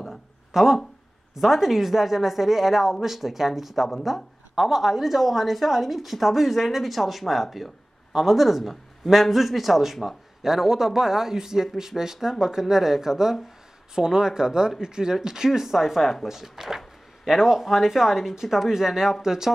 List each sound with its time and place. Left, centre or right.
0.5 s a woman's voice: centre